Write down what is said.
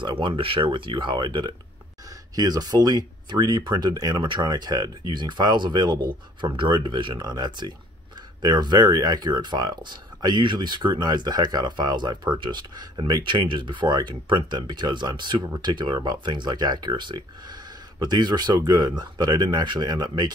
I wanted to share with you how I did it. He is a fully 3D printed animatronic head using files available from DroidDivision on Etsy. They are very accurate files. I usually scrutinize the heck out of files I've purchased and make changes before I can print them because I'm super particular about things like accuracy. But these were so good that I didn't actually end up making